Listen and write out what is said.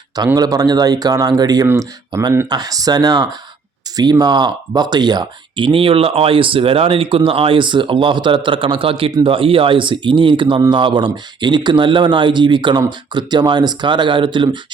തങ്ങൾ പറഞ്ഞതായി കാണാൻ കഴിയും, അമൻ അഹ്സന ഫീമാ ബഖിയ, ഇനിയുള്ള ആയുസ്, വരാനിരിക്കുന്ന ആയുസ് അള്ളാഹു തആല എത്ര കണക്കാക്കിയിട്ടുണ്ടോ ഈ ആയുസ് ഇനി എനിക്ക് നന്നാവണം, എനിക്ക് നല്ലവനായി ജീവിക്കണം, കൃത്യമായ നിസ്കാര കാര്യത്തിലും.